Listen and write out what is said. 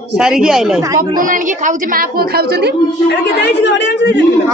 ସାରିକି ଆଇଲେ। ପପକର୍ନ ଆଣିକି ଖାଉଛି, ମା ପୁଅ ଖାଉଛନ୍ତି।